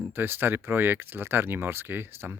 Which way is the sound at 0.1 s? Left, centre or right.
Right.